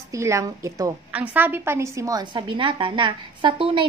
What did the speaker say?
Kastilang ito. Ang sabi pa ni Simon sa binata na sa tunay